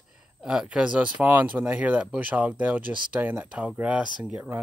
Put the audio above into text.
Because those fawns, when they hear that bush hog, they'll just stay in that tall grass and get run.